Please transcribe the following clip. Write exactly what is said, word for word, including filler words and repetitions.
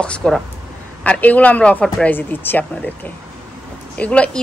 Box করা। আর এগুলো আমরা অফার প্রাইসে দিচ্ছি আপনাদেরকে। এগুলো।